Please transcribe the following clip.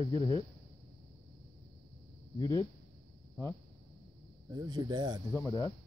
Get a hit? You did? Huh? It was your dad. Was that my dad?